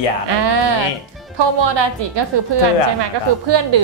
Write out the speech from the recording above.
อะไรอย่างนี้ โทโมดาจิก็คือเพื่อน เพื่อน ใช่ไหมก็คือเพื่อนดื่